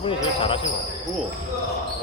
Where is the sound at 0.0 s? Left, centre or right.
Centre.